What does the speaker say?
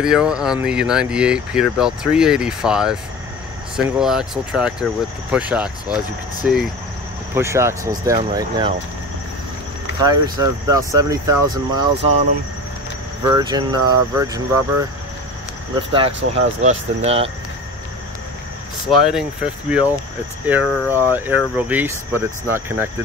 Video on the 98 Peterbilt 385 single axle tractor with the push axle. As you can see, the push axle's down right now. Tires have about 70,000 miles on them. Virgin rubber. Lift axle has less than that. Sliding fifth wheel. It's air release, but it's not connected.